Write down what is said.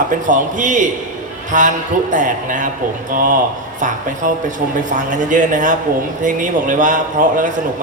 เป็นของพี่ พานพลุแตกนะครับผมก็ฝากไปเข้าไปชมไปฟังกันเยอะๆนะครับผมเพลงนี้บอกเลยว่าเพราะแล้วก็สนุก